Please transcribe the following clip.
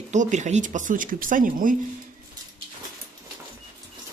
То переходите по ссылочке в описании в мой.